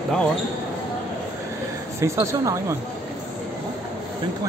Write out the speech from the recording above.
Da hora. Sensacional, hein, mano? Frente um